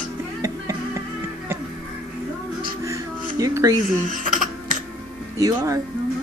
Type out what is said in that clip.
You're crazy. You are.